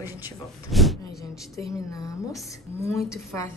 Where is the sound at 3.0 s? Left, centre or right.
Centre.